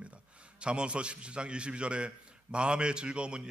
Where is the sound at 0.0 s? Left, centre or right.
Right.